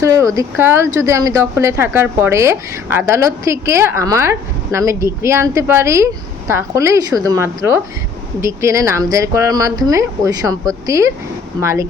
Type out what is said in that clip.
অধিককাল যদি আমি দখলে থাকার পরে আদালত থেকে আমার নামে ডিক্রি আনতে পারি, তাহলেই শুধুমাত্র ডিক্রি এনে নামজারি করার মাধ্যমে ওই সম্পত্তির মালিক।